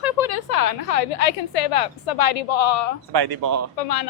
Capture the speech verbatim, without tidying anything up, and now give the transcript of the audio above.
ค่อยพูดอีสานค่ะ I can say แบบสบายดีบอ สบายดีบอ ประมาณ